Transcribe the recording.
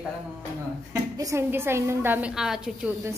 Design-design ng daming achuchu dun.